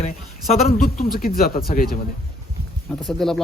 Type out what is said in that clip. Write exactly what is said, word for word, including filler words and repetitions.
नाही. साधारण दूध तुमचं किती जातात सगळ्याच्यामध्ये? आता सध्याला आपला.